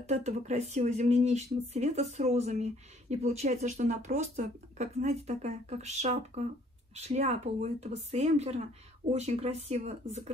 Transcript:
От этого красивого земляничного цвета с розами. И получается, что она просто, как, знаете, такая, как шапка, шляпа у этого сэмплера. Очень красиво.